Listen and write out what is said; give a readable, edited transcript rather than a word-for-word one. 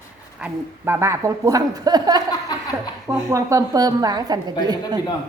อันบ้าๆ ป่วงๆ ป่วงๆ เปิมๆ วางซั่นก็ ไปกันเด้อพี่น้อง